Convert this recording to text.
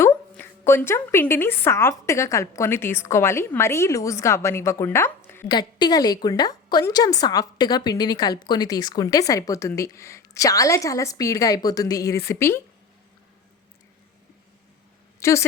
కొంచెం పిండిని సాఫ్ట్గా కలుపుకొని తీసుకోవాలి, మరీ లూజ్గా అవ్వనివ్వకుండా, గట్టిగా లేకుండా కొంచెం సాఫ్ట్గా పిండిని కలుపుకొని తీసుకుంటే సరిపోతుంది. చాలా చాలా స్పీడ్గా అయిపోతుంది ఈ రెసిపీ. చూసి.